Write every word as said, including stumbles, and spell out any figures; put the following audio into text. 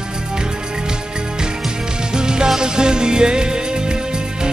Love is in the air.